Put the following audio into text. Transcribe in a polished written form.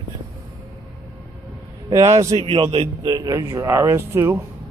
And honestly, you know, there's your RS2.